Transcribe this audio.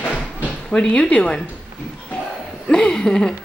What are you doing?